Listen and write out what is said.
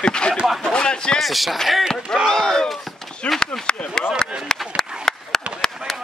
That's a shot. Shoot some shit, bro.